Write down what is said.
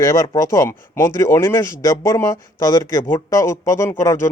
এবার প্রথম মন্ত্রী অনিমেষ দেববর্মা তাদেরকে ভুট্টা উৎপাদন করার জন্য।